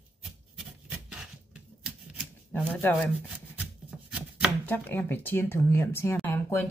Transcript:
Rồi bắt đầu em chắc em phải chiên thử nghiệm xem. Em quên.